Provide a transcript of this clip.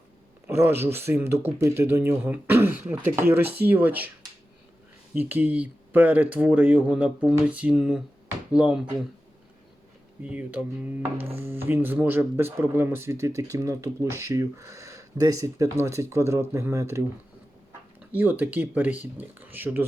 Раджу всім докупити до нього отакий розсіювач, який перетворить його на повноцінну лампу. І там він зможе без проблем освітити кімнату площею 10-15 квадратних метрів. І отакий перехідник, що